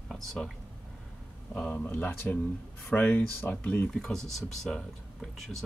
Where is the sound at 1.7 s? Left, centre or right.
Left.